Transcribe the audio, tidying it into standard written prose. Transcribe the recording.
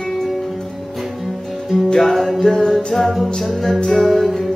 การเดินทางของฉันและเธอคือ